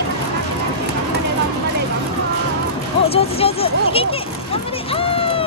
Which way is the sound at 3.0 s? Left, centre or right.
Centre.